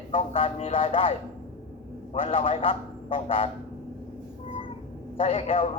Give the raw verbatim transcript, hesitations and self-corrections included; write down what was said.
ต้องการมีรายได้ เหมือนเราไหมครับ ต้องการ ใช้ เอ็กซ์ แอล.